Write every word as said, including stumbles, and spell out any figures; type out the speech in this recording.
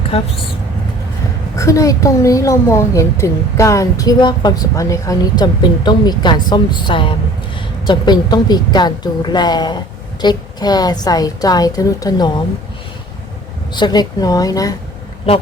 Cups คือในตรงนี้เรามองเห็นถึงการที่ว่าความสัมพันธ์ในครั้งนี้จำเป็นต้องมีการซ่อมแซม จำเป็นต้องมีการดูแล take care ใส่ใจทะนุถนอม สักเล็กน้อยนะ เรา